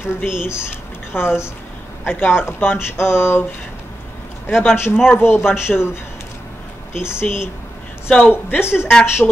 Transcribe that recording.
Through these because I got a bunch of Marvel, a bunch of DC. So this is